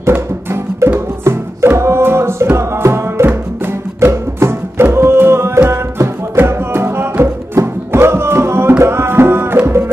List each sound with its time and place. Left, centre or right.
0.9 s music: right